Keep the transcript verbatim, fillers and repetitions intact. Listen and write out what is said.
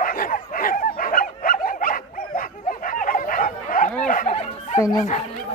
Peñón.